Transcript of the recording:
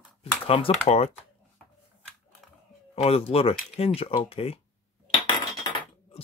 It comes apart. Oh, there's a little hinge, okay.